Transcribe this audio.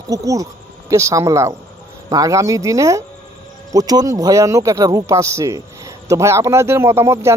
কুকুরকে সামলাও, আগামী দিনে প্রচণ্ড ভয়ানক একটা রূপ আসছে। তো ভাই আপনাদের মতামত।